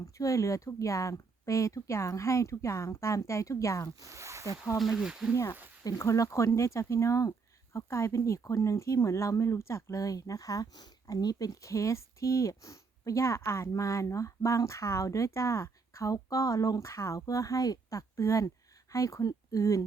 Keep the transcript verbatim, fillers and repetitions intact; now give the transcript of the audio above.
ช่วยเหลือทุกอย่าง เปย์ทุกอย่างให้ทุกอย่างตามใจทุกอย่าง แต่พอมาอยู่ที่เนี่ยเป็นคนละคนได้จ้ะพี่น้อง เขากลายเป็นอีกคนหนึ่งที่เหมือนเราไม่รู้จักเลยนะคะ อันนี้เป็นเคสที่ ป้าย่าอ่านมาเนาะบางข่าวด้วยจ้าเขาก็ลงข่าวเพื่อให้ตักเตือนให้คนอื่น